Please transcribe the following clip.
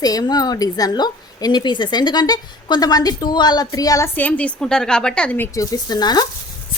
Same డిజైన్లో ఎన్ని pieces, ఎందుకంటే కొంతమంది 2 అలా 3 అలా సేమ్ తీసుకుంటారు కాబట్టి అది మీకు చూపిస్తున్నాను.